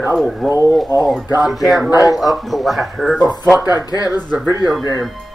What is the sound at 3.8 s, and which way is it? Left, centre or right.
Speech, left.